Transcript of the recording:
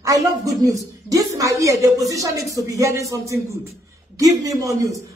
I love good news. This my ear, the position needs to be hearing something good. Give me more news.